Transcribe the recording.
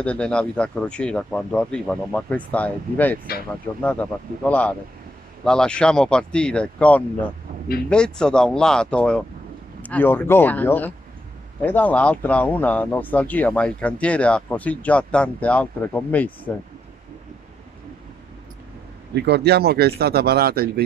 Delle navi da crociera quando arrivano, ma questa è diversa, è una giornata particolare. La lasciamo partire con il vezzo da un lato di orgoglio e dall'altra una nostalgia, ma il cantiere ha così già tante altre commesse. Ricordiamo che è stata varata il